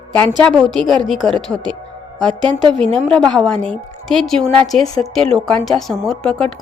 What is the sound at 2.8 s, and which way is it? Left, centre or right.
Speech, right.